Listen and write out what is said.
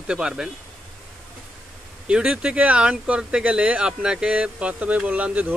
করতে পারবেন। ইউটিউব থেকে আর্ন করতে গেলে আপনাকে প্রথমে বললাম যে।